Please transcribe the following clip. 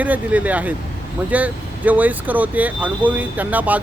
दिलेले आहेत. म्हणजे जे वयस्कर होते, अनुभवी, त्यांना बाजू.